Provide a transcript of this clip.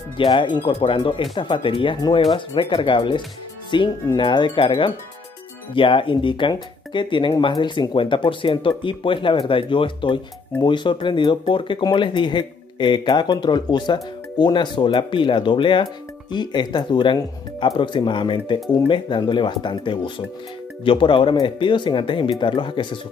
Ya incorporando estas baterías nuevas recargables sin nada de carga, ya indican que tienen más del 50% y pues la verdad yo estoy muy sorprendido porque, como les dije, cada control usa una sola pila AA y estas duran aproximadamente un mes dándole bastante uso. Yo por ahora me despido sin antes invitarlos a que se suscriban.